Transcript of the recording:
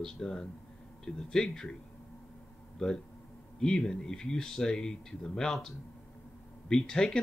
Was done to the fig tree. But even if you say to the mountain, "Be taken